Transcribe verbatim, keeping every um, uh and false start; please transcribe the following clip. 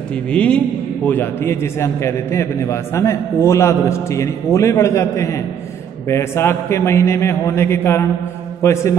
भी हो जाती है, जिसे हम कह देते हैं अपनी भाषा में ओला दृष्टि, यानी ओले बढ़ जाते हैं। बैसाख के महीने में होने के कारण पश्चिम।